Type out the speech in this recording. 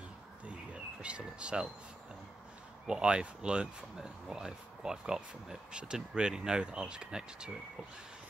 the crystal itself, what I've learned from it and what I've got from it, which I didn't really know that I was connected to it, but